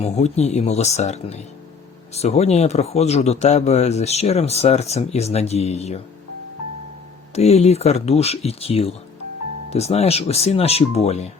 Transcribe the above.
Могутній і милосердний, сьогодні я приходжу до Тебе зі щирим серцем і з надією. Ти є лікар душ і тіл, Ти знаєш усі наші болі.